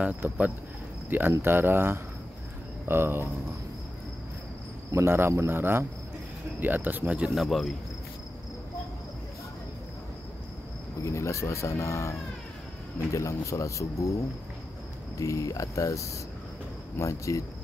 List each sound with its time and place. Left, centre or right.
0.2 s speech: right
1.4 s speech: right
4.9 s cricket: right
6.6 s speech: right
7.2 s speech: centre
11.0 s speech: left
15.1 s speech: left